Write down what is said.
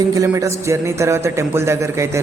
kilometres journey తర్వాత temple దగ్గరికి అయితే